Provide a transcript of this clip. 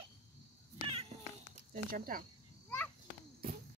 Then jump down.